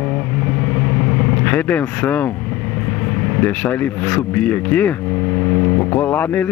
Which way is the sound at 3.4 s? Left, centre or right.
Left.